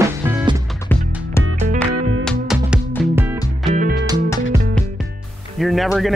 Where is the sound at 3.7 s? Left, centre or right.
Right.